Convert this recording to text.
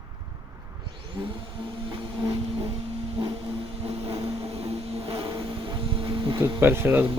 Тут перший раз.